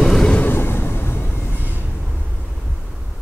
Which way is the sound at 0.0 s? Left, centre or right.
Centre.